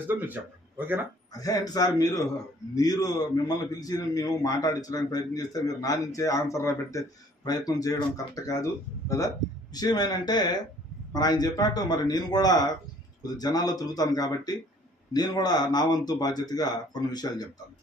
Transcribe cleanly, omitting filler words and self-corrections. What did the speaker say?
మీరు చెప్పండి, ఓకేనా? అదే ఏంటి సార్, మీరు మిమ్మల్ని పిలిచి మేము మాట్లాడించడానికి ప్రయత్నం చేస్తే మీరు నా నుంచే ఆన్సర్ పెట్టే ప్రయత్నం చేయడం కరెక్ట్ కాదు కదా. విషయం ఏంటంటే మరి ఆయన చెప్పినట్టు మరి నేను కూడా కొద్ది జనాల్లో తిరుగుతాను కాబట్టి నేను కూడా నా వంతు బాధ్యతగా కొన్ని విషయాలు చెప్తాను.